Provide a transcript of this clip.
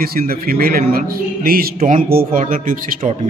In the female animals, please don't go for the tube cystotomy.